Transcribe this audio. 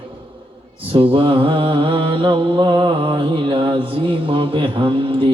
সুবহানাল্লাহিল আযীম ওয়া বিহামদিহি।